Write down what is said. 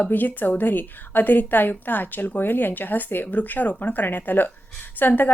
अभिजित चौधरी, अतिरिक्त आयुक्त आचल गोयल यांच्या हस्ते वृक्षारोपण करण्यात आलं. संत.